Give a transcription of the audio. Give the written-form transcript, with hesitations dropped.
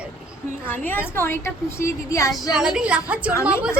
আমিও আজকে অনেকটা খুশি, দিদি আসবে। সারাদিন লাফাচ্ছে, ওর মা বলছে।